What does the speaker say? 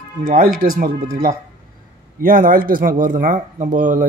இங்கே oil trace mark பார்த்தீங்களா? ஏன் அந்த oil trace mark வருதுன்னா, நம்ம